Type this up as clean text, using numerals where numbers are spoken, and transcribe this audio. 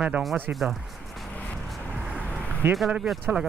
मैं जाऊँगा सीधा। ये कलर भी अच्छा लग।